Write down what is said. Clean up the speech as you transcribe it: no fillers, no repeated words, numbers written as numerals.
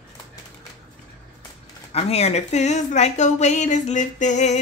I'm hearing it feels like a weight is lifted.